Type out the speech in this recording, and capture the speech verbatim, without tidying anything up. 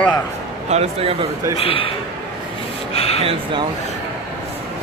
Hottest thing I've ever tasted. Hands down.